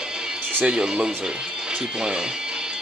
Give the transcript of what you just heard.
She said you're a loser. Keep playing.